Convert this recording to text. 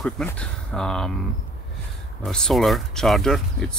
Equipment, a solar charger. It's